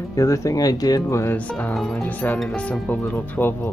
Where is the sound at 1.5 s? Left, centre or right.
Left.